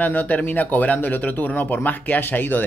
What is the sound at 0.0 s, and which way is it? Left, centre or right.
Speech, left.